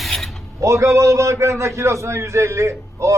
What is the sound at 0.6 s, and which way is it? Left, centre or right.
A man's voice, right.